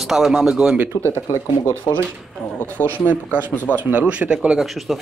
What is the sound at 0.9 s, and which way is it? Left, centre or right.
Speech, left.